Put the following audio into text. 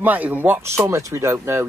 We might even watch Summit, we don't know.